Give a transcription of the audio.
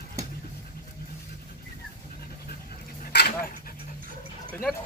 Đây. Thứ nhất.